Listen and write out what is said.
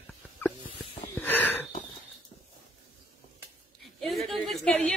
इसको कुछ करिए।